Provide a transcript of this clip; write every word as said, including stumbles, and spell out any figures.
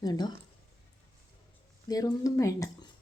കണ്ടോ, വേറൊന്നും വേണ്ട.